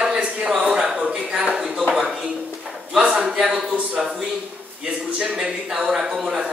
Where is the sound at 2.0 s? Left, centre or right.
Centre.